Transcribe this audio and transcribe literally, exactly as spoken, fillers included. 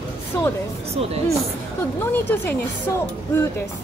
そうです。そうです。 So no need to say ね、そうです。